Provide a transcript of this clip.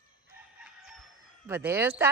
But there's that.